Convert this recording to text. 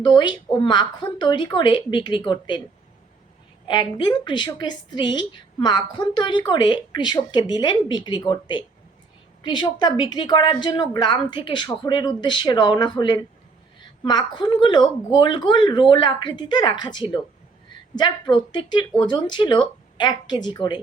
দই ও মাখন তৈরি করে বিক্রি করতেন। একদিন কৃষকের স্ত্রী মাখন তৈরি করে কৃষককে দিলেন বিক্রি করতে। কৃষক তা বিক্রি করার জন্য গ্রাম থেকে শহরের উদ্দেশ্যে রওনা হলেন। মাখনগুলো গোল গোল রোল আকৃতিতে রাখা ছিল, যার প্রত্যেকটির ওজন ছিল 1 কেজি করে।